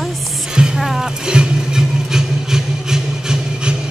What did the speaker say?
Crap.